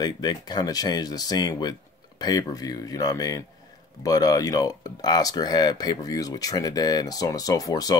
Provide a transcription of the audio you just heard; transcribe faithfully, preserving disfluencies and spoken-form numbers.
They, they kind of changed the scene with pay-per-views, you know what I mean? But, uh, you know, Oscar had pay-per-views with Trinidad and so on and so forth. So.